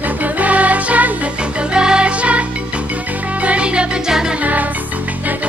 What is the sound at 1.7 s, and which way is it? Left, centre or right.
Music, centre.